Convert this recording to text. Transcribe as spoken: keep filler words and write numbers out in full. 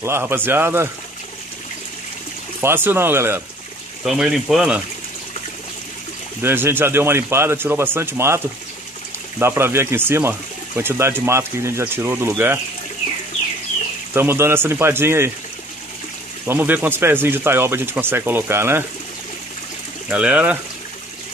Olá, rapaziada. Fácil não, galera. Tamo aí limpando. A gente já deu uma limpada, tirou bastante mato. Dá pra ver aqui em cima a quantidade de mato que a gente já tirou do lugar. Tamo dando essa limpadinha aí. Vamos ver quantos pezinhos de taioba a gente consegue colocar, né? Galera.